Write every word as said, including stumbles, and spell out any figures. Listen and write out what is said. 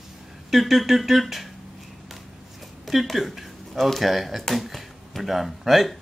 Doot, doot, doot, doot. Doot, doot. Okay, I think we're done, right?